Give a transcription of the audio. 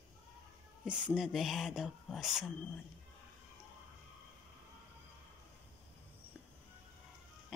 It's not the head of someone.